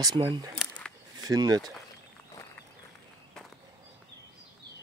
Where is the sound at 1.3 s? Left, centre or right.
Centre.